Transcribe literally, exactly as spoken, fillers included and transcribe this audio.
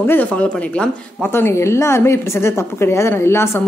இதை ஃபாலோ பண்ணிக்கலாம். மற்றவங்க எல்லாருமே இப்படி செஞ்ச தப்பு கிடையாது. நான் எல்லா சமூக.